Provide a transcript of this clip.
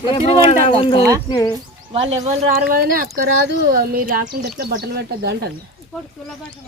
వాళ్ళు ఎవరు రారు వదినే, అక్క రాదు, మీరు రాకుండా ఎట్లా బట్టలు పెట్టద్దు అంటారు.